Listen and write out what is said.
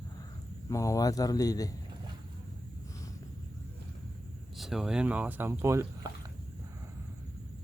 Mga water lily. So ayan mga kasampol.